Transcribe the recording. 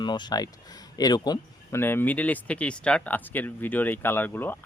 60 এরকম, মানে middle age থেকে স্টার্ট আজকের ভিডিওর এই কালারগুলো।